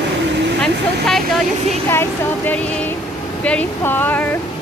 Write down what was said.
I'm so tired, oh. You see guys, so very, very far.